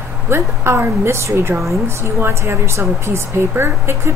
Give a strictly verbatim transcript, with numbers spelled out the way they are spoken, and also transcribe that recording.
With our mystery drawings, you want to have yourself a piece of paper. It could